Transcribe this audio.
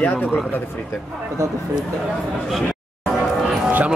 O con le patate fritte? Patate fritte. Siamo.